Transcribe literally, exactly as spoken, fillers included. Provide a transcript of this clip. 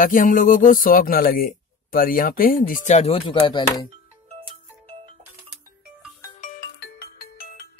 ताकि हम लोगों को शॉक ना लगे। पर यहाँ पे डिस्चार्ज हो चुका है पहले।